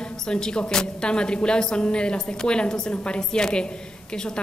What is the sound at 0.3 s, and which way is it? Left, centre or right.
A woman's voice, centre.